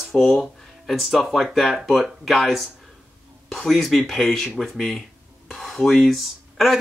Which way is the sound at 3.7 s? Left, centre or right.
Centre.